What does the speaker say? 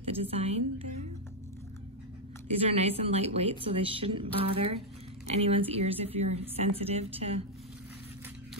The design there. These are nice and lightweight, so they shouldn't bother anyone's ears if you're sensitive to